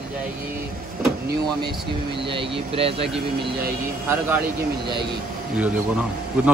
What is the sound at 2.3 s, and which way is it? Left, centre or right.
Speech, centre.